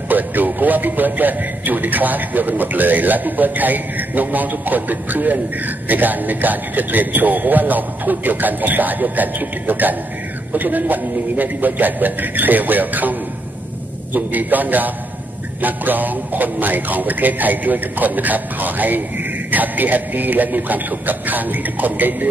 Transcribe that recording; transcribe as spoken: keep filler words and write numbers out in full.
เปิดดูเพราะว่าพี่เบิร์ดจะอยู่ในคลาสเดียวกันหมดเลย และพี่เบิร์ดใช้น้องๆทุกคนเป็นเพื่อนในการในการที่จะเตรียมโชว์เพราะว่าเราพูดเดียวกันภาษาเดียวกันคิดเดียวกัน เพราะฉะนั้นวันนี้เนี่ยพี่เบิร์ดอยากจะ say welcome ยินดีต้อนรับ นักร้องคนใหม่ของประเทศไทยด้วยทุกคนนะครับ ขอให้ happy happy และมีความสุขกับทางที่ทุกคนได้เลือก